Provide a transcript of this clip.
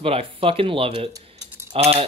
But I fucking love it.